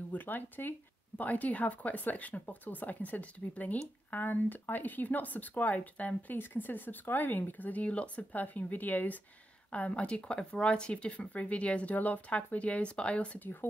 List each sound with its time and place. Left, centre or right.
0.1 s speech: left